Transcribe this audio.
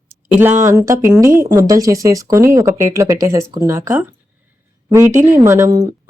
ఇలా అంతా పిండి ముద్దలు చేసేసుకొని ఒక ప్లేట్లో పెట్టేసేసుకున్నాక వీటిని మనం